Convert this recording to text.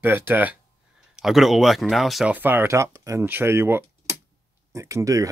But I've got it all working now, so I'll fire it up and show you what it can do,